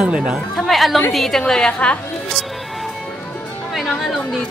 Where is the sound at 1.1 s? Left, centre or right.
Centre.